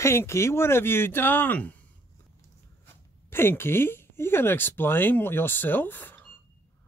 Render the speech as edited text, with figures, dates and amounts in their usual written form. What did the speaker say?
Pinky, what have you done? Pinky, are you going to explain yourself?